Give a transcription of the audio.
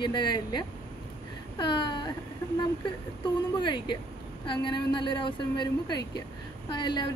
കാര്യമില്ല. നമുക്ക് തോന്നുമ്പോൾ കഴിക്കുക, അങ്ങനെ നല്ലൊരു അവസരം വരുമ്പോൾ കഴിക്കുക. എല്ലാവരും.